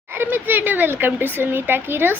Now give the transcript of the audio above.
तर मित्रांनो, welcome to Sunita की.